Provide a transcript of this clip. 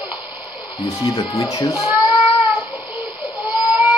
You see the twitches.